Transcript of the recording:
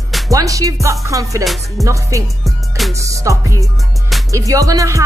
Once you've got confidence, nothing can stop you. If you're gonna